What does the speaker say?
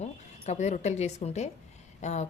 కాకపోతే రొట్టెలు చేసుకుంటే.